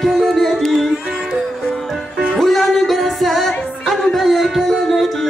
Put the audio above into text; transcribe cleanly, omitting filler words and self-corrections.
Kelen de di. Wula ni gbɛrɛsɛ, anu bɛɛ ye kelen de di.